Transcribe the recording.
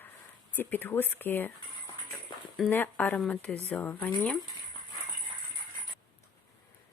Ці підгузки не ароматизовані.